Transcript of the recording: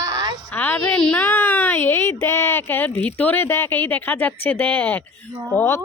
আরে না, এই দেখ, এর ভিতরে দেখ, এই দেখা যাচ্ছে, দেখ কত।